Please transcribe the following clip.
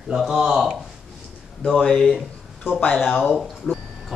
แล้วก็ โดยทั่วไปแล้ว